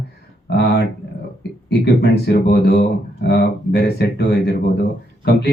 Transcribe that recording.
Equipments ಇರ್ಬೋದು, ಬೇರೆ set ಇದಿರ್ಬೋದು, complete.